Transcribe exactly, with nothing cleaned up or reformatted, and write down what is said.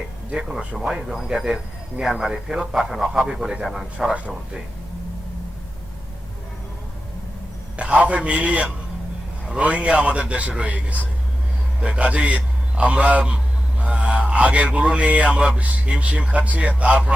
যে কোনো সময় রোহিঙ্গাদের মিয়ানমারে ফেরত পাঠানো হবে বলে জানান স্বরাষ্ট্রমন্ত্রী। Half a million Rohingya আমাদের দেশে রয়ে গেছে। তো কাজেই আমরা আগেরগুলো নিয়ে আমরা হিমশিম খাচ্ছি, তারপর।